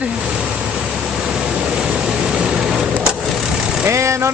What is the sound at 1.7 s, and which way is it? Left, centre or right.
Vehicle, centre.